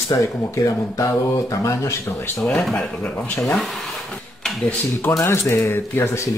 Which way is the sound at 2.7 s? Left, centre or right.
Left.